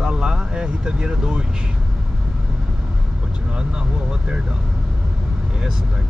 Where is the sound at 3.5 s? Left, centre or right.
Centre.